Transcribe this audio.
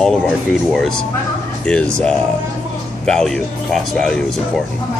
All of our food wars is value. Cost value is important.